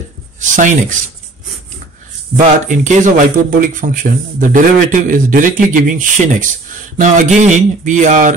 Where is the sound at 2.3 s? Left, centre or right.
Right.